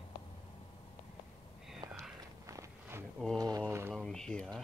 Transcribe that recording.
Yeah. And all along here.